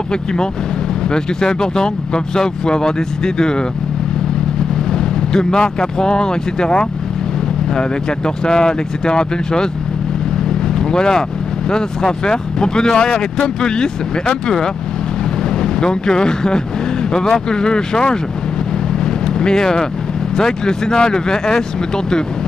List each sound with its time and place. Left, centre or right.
0.1 s speech: left
4.9 s speech: left
8.5 s speech: left
10.8 s speech: left
15.6 s speech: left
19.0 s vehicle: left
20.3 s speech: left